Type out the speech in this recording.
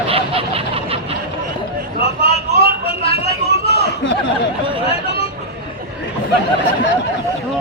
झोपा दोन, पण चांगला दोन दोन. नाही तर मग.